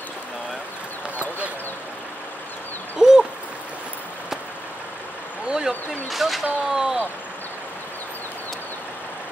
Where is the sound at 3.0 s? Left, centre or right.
Centre.